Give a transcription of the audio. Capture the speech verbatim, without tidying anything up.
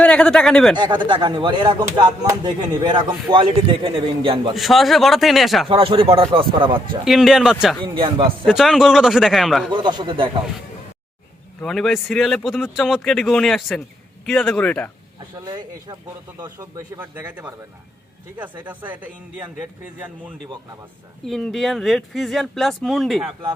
এক হাজার টাকা নেবেন। এক হাতে টাকা নিব। আর এরকম জাতমান দেখে নিবে, এরকম কোয়ালিটি দেখে নেবে ইন্ডিয়ান বাচ্চা। সরাসরি বর্ডার থেকে নিয়ে আসা। সরাসরি বর্ডার ক্রস করা বাচ্চা। ইন্ডিয়ান বাচ্চা। ইন্ডিয়ান বাচ্চা। তো চলেন গরুগুলো দর্শক দেখাই আমরা। ওগুলো দর্শকদের দেখাও। রনি ভাই, সিরিয়ালে প্রথমে চমৎকার একটি গরু নিয়ে আসছেন, কি জাতে গরু এটা? আসলে এইসব গরু তো দর্শক বেশিরভাগ দেখাইতে পারবে না, ঠিক আছে? এটা হচ্ছে এটা ইন্ডিয়ান রেড ফ্রিজিয়ান মুন্ডি বকনা বাচ্চা। Indian red Friesian plus মুন্ডি। হ্যাঁ, প্লাস।